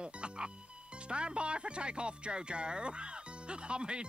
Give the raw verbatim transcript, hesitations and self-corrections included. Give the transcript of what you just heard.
Stand by for takeoff, Jojo. I mean,